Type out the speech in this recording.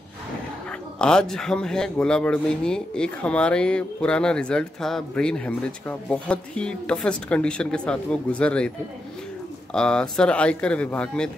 आज हम हैं गोलाबड़ में ही। एक हमारे पुराना रिजल्ट था ब्रेन हेमरेज का, बहुत ही टफेस्ट कंडीशन के साथ वो गुजर रहे थे। सर आयकर विभाग में थे।